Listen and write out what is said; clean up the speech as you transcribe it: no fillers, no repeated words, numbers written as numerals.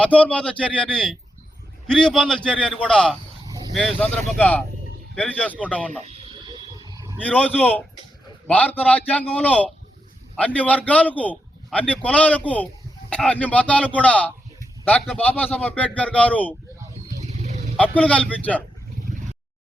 మతోన్మాద చర్యని, తిరిగి బందల చర్యని కూడా మేము ఈ సందర్భంగా తెలియజేసుకుంటా ఉన్నాం. ఈరోజు భారత రాజ్యాంగంలో అన్ని వర్గాలకు, అన్ని కులాలకు, అన్ని మతాలకు కూడా డాక్టర్ బాబాసాహెబ్ అంబేద్కర్ గారు హక్కులు కల్పించారు.